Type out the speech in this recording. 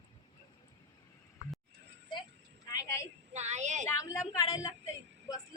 काय काय? नाही. लांब लांब काढायला लागतंय. बसलं.